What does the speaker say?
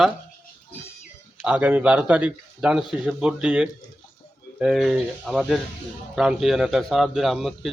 আগামী 12 তারিখ ধানের শীষে ভোট দিয়ে এই আমাদের প্রান্তীয় নেতা সালাউদ্দিন আহমদকে।